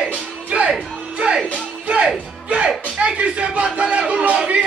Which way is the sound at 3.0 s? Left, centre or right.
Right.